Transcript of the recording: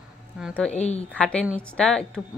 তো এই খাটের নিচটা একটু।